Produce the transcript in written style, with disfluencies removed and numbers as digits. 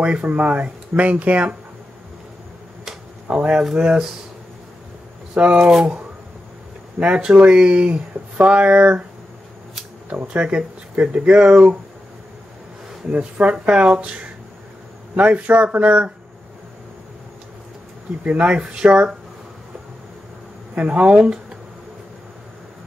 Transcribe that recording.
Away from my main camp, I'll have this. So naturally, fire, double check it, it's good to go. In this front pouch, knife sharpener, keep your knife sharp and honed.